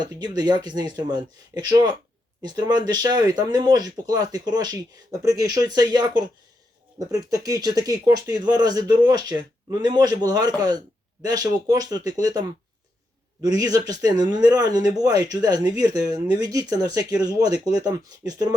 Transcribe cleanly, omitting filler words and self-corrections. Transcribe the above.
Тоді буде якісний інструмент. Якщо інструмент дешевий, там не можуть покласти хороший, наприклад, якщо цей якор, наприклад, такий чи такий коштує два рази дорожче, ну не може болгарка дешево коштувати, коли там дорогі запчастини. Ну нереально не буває чудес, не вірте, не ведіться на всякі розводи, коли там інструмент.